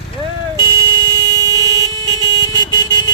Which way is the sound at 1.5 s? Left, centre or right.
Centre.